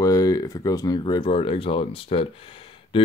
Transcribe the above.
Way. If it goes in your graveyard, exile it instead.